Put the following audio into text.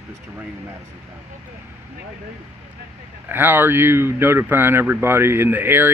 This terrain in Madison County. How are you notifying everybody in the area?